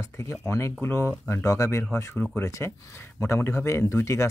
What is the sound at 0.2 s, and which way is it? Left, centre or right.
Speech, left.